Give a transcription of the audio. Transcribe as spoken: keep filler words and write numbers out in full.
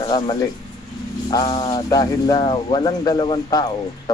Pagkakamali. Ah, dahil ah, walang dalawang tao sa